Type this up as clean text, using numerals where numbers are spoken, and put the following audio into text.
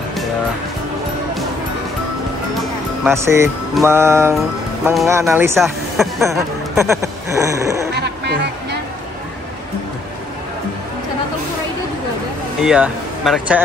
Ya. Masih menganalisa. Merek-mereknya. Janatul Furaida juga ada. Iya, merek.